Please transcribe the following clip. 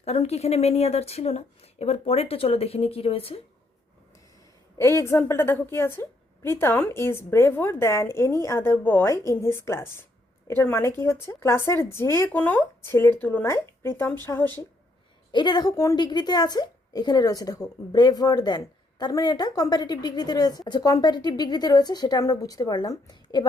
কারণ কি এখানে মেনি আদার ছিল না। এবার পরেরটা চলো দেখে নিই কী রয়েছে। এই এক্সাম্পলটা দেখো কি আছে, Pritam is braver than any other boy in his class. এটার মানে কি হচ্ছে? ক্লাসের যে কোনো ছেলের তুলনায় প্রীতম সাহসী। এটা দেখো কোন ডিগ্রিতে আছে, এখানে রয়েছে দেখো ব্রেভার দ্যান, তার মানে এটা কম্পারেটিভ ডিগ্রিতে রয়েছে। আচ্ছা, কম্পারেটিভ ডিগ্রিতে রয়েছে সেটা আমরা বুঝতে পারলাম। এবার